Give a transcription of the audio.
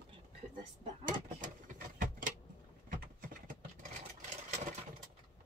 Put this back.